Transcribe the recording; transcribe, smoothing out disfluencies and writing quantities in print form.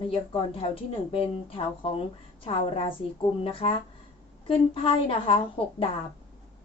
พยากรณ์แถวที่ 1 เป็นแถวของชาวราศีกุมนะคะ ขึ้นไพ่นะคะ6ดาบ